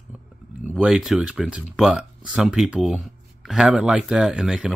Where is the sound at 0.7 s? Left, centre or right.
Centre.